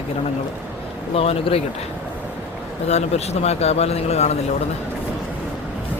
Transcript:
കിരണങ്ങൾ. അള്ളാഹു അനുഗ്രഹിക്കട്ടെ. ഏതായാലും പരിശുദ്ധമായ കാബാലം നിങ്ങൾ കാണുന്നില്ല ഇവിടുന്ന്.